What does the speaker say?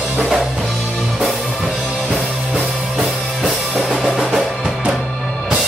(no speech)